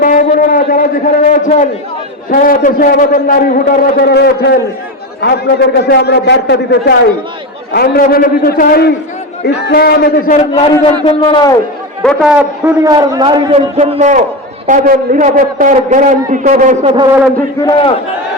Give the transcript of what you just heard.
মা বোনেরা যারা যেখানে রয়েছেন, সারা দেশে আমাদের নারী ভোটাররা যারা রয়েছেন, আপনাদের কাছে আমরা বার্তা দিতে চাই, আমরা বলে দিতে চাই, ইসলাম এদেশের নারীদের জন্য নয়, গোটা দুনিয়ার নারীদের জন্য তাদের নিরাপত্তার গ্যারান্টি কবচ। কথা বলেন ঠিক কিনা?